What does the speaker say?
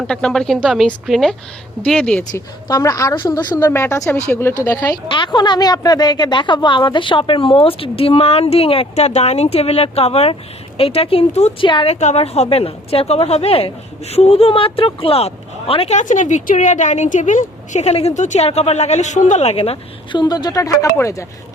Contact number কিন্তু আমি স্ক্রিনে দিয়ে দিয়েছি। তো আমরা আরো সুন্দর সুন্দর ম্যাট আছে, আমি সেগুলো একটু দেখাই। এখন আমি আপনাদেরকে দেখাবো আমাদের শপের মোস্ট ডিমান্ডিং একটা ডাইনিং টেবিলের কভার। এটা কিন্তু চেয়ারে কভার হবে না, চেয়ার কভার হবে শুধুমাত্র ক্লথ। অনেকে আছে না Victoria dining table, সেখানে কিন্তু চেয়ার কভার লাগালে সুন্দর লাগে না, সৌন্দর্যটা ঢাকা পড়ে যায়।